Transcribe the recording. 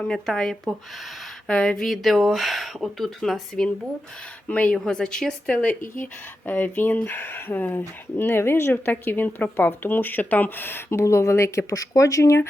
Пам'ятає по відео, отут в нас він був, ми його зачистили, і він не вижив, так і він пропав, тому що там було велике пошкодження.